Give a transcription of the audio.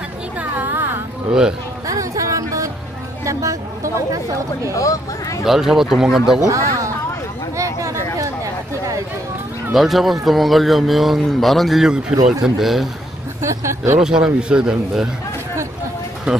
같이 가. 왜? 다른 사람도 잡아 도망갔어 어떡해. 날 잡아 도망간다고? 어. 내가 남편이야 같이 가야지. 날 잡아서 도망가려면 많은 인력이 필요할 텐데 여러 사람이 있어야 되는데.